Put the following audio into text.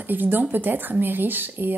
Évident peut-être, mais riche et